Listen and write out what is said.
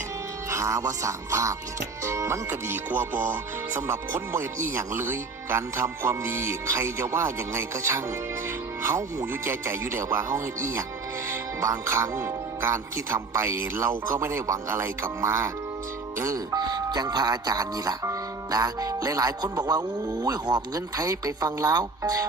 หาว่าสร้างภาพเนี่ย มันก็ดีกว่าบ่ สำหรับคนบ่เฮ็ดอีหยังเลย การทำความดีใครจะว่ายังไงก็ช่าง เฮาฮู้อยู่แก่ใจอยู่แล้วว่าเฮาเฮ็ดอีหยัง บางครั้งการที่ทำไปเราก็ไม่ได้หวังอะไรกลับมา จั่งพระอาจารย์นี่ล่ะนะ หลายๆ คนบอกว่า โอ้ย หอบเงินไทยไปฝั่งลาว